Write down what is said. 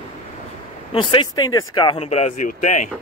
Não sei se tem desse carro no Brasil, tem?